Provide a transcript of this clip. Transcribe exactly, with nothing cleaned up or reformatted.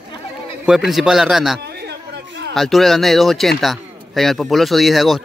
Fue principal la rana. Altura de la N doscientos ochenta, en el populoso diez de agosto.